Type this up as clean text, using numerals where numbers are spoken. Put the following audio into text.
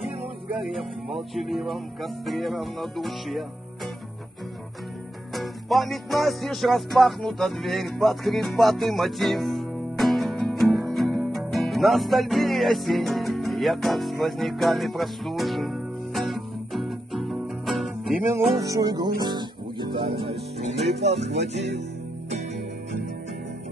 Сгорев в молчаливом костре равнодушия. В память настежь распахнута дверь под хрипатый мотив. Ностальгии осенней я как сквозняками простужен. И минувшую грусть у гитарной струны подхватив.